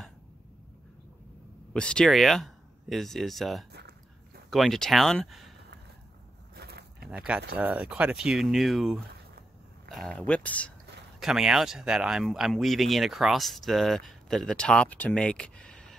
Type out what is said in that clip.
Wisteria is going to town, and I've got quite a few new whips coming out that I'm weaving in across the top to make